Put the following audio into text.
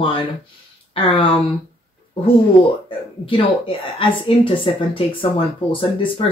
Who, you know, as intercept and take someone post, and this person.